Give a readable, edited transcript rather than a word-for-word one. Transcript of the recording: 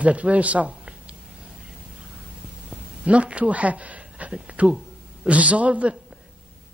That wears out. Not to have to resolve the